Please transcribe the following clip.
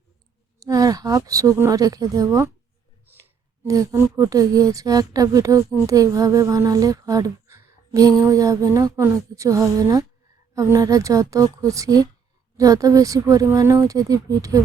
আর half শুকনো রেখে দেব। দেখুন ফুটে গিয়েছে। একটা পিঠেও কিন্তু এইভাবে বানালে ভেঙেও যাবে না, কোনো কিছু হবে না। আপনারা যত খুশি যত বেশি পরিমাণেও যদি পিঠে।